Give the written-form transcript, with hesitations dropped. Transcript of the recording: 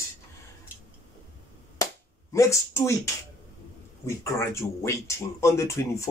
Next week, we graduating on the 24th.